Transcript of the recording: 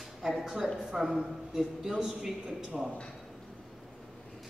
At a clip from If Beale Street Could Talk.